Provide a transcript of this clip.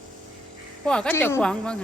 พ่อก็เจะขวางว่า